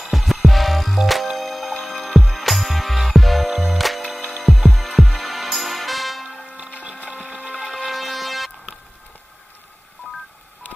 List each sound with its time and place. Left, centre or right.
0.0 s music: centre
6.4 s music: right
7.9 s music: centre
10.0 s telephone dialing: left